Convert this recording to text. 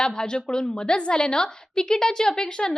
भाजपकडून मदत झाल्यानं तिकिटाची अपेक्षा न